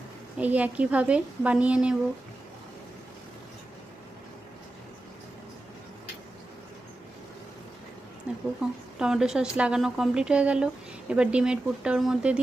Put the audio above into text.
এই একইভাবে বানিয়ে নেব। দেখো টমেটো সস লাগানো কমপ্লিট হয়ে গেল। এবার ডিমের পুরটা ওর মধ্যে দিয়ে।